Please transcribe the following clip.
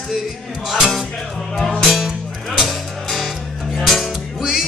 Stage. We